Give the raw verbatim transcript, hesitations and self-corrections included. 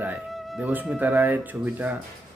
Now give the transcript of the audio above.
রায়। দেবস্মিতা রায়ের ছবিটা।